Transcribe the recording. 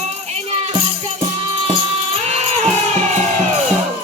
એના હાથમાં.